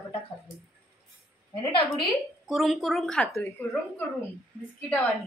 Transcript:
खातोय है ना टागुडी? कुरुम कुरुम खातोय. कुरुम कुरुम बिस्किटावानी.